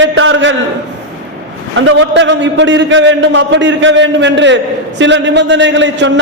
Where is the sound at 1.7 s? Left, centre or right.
Right.